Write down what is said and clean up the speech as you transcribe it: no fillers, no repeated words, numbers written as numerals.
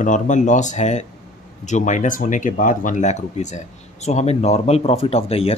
Normal loss है जो minus होने के बाद 1 लाख रुपीज़ है। सो हमें normal profit of the year.